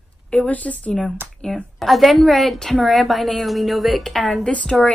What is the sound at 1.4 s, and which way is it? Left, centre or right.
Speech, centre.